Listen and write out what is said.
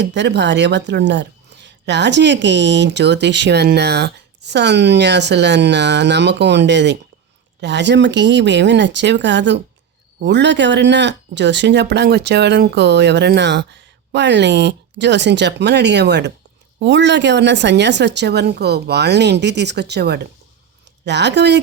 ఇద్దరు భార్యాభర్తలు ఉన్నారు. రాజయ్యకి జ్యోతిష్యం అన్నా సన్యాసులన్నా నమ్మకం ఉండేది. రాజమ్మకి ఇవేమీ నచ్చేవి కాదు. ఊళ్ళోకి ఎవరైనా జోస్యం చెప్పడానికి వచ్చేవాడు అనుకో, ఎవరైనా వాళ్ళని జోస్యం చెప్పమని అడిగేవాడు. ఊళ్ళోకి ఎవరైనా సన్యాసులు వచ్చేవారనుకో, వాళ్ళని ఇంటికి తీసుకొచ్చేవాడు. రాఘవయ్య.